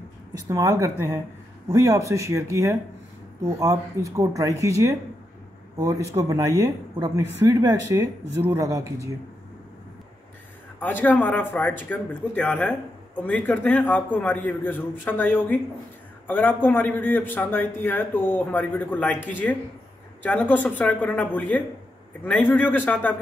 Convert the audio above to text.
इस्तेमाल करते हैं वही आपसे शेयर की है। तो आप इसको ट्राई कीजिए और इसको बनाइए और अपनी फीडबैक से ज़रूर आगाह कीजिए। आज का हमारा फ्राइड चिकन बिल्कुल तैयार है। उम्मीद करते हैं आपको हमारी ये वीडियो ज़रूर पसंद आई होगी। अगर आपको हमारी वीडियो ये पसंद आई है तो हमारी वीडियो को लाइक कीजिए, चैनल को सब्सक्राइब करना ना भूलिए। एक नई वीडियो के साथ आपकी।